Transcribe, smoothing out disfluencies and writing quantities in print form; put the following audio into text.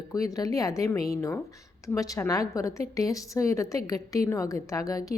ಇದರಲ್ಲಿ ಅದೇ ಮೇಯ್ನು. ತುಂಬ ಚೆನ್ನಾಗಿ ಬರುತ್ತೆ, ಟೇಸ್ಟು ಇರುತ್ತೆ, ಗಟ್ಟಿನೂ ಆಗುತ್ತೆ. ಹಾಗಾಗಿ.